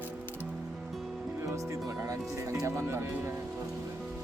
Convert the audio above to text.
आणि व्यवस्थित वाटते. झाडांची संख्या पण भरपूर आहे. भरपूर आहे.